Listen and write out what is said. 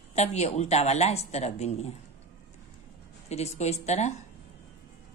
तब ये उल्टा वाला इस तरह बिनिए। फिर इसको इस तरह।